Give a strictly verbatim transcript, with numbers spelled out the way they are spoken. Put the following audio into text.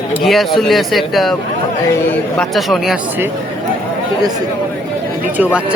গিয়াসুলি আছে একটা, এই বাচ্চা সহ নিয়ে আসছে, ঠিক আছে। নিচেও বাচ্চা।